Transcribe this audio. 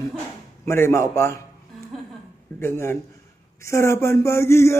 Menerima upah dengan sarapan pagi.